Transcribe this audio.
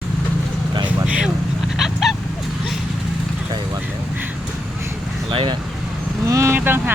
ใกล้วันแล้ว ใกล้วันแล้ว อะไรเนี่ย ไม่ต้องหา